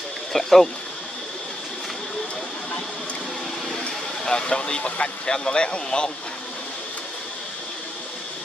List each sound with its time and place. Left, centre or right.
0.3 s speech: centre
4.2 s speech: centre